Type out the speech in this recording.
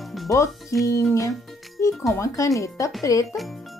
boquinha e com a caneta preta.